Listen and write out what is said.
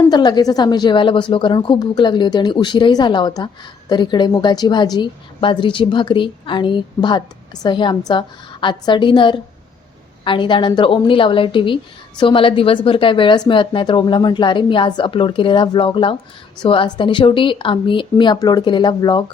नंतर लगेचच आम्ही जेवायला बसलो, कारण खूप भूक लागली होती आणि उशीरही झाला होता. तर इकडे मुगाची भाजी, बाजरीची भाकरी आणि भात असं हे आमचा आजचा डिनर. आणि त्यानंतर ओमनी लावला आहे TV. So मला दिवसभर काय वेळच मिळत नाही, तर ओमला म्हटलं, अरे मी आज अपलोड केलेला व्लॉग लाव. सो आज त्यांनी शेवटी मी अपलोड केलेला व्लॉग.